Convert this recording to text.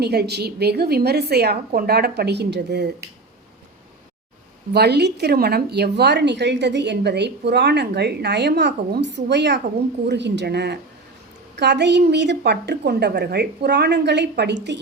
நிகழ்ச்சி வெகு விமரிசையாக கொண்டாடப்படுகின்றது. வள்ளி திருமணம் எவ்வாறு நிகழ்ந்தது என்பதை புராணங்கள் நயமாகவும் சுவையாகவும் கூறுகின்றன. கதையின் மீது பற்று கொண்டவர்கள் புராணங்களை படித்து.